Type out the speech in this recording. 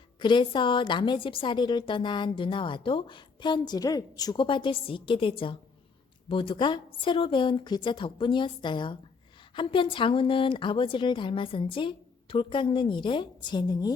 그래서 남의 집 살이를 떠난 누나와도 편지를 주고받을 수 있게 되죠. 모두가 새로 배운 글자 덕분이었어요. 한편 장우는 아버지를 닮아서인지 돌 깎는 일에 재능이